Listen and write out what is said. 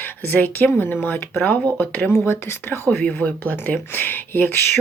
за яким вони мають право отримувати страхові виплати. Якщо